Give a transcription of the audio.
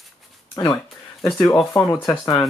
Anyway, let's do our final test stand.